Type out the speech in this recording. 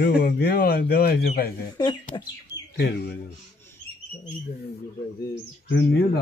ब्याह वाले दवा से पैसे फिर हुए। नहीं।